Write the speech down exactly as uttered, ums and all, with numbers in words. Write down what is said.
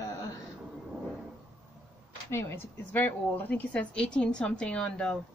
Uh, anyways, it's very old. I think it says eighteen something on the.